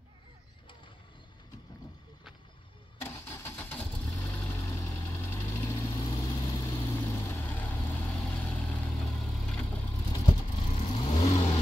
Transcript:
(no speech)